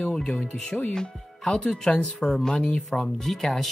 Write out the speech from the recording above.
We're going to show you how to transfer money from GCash.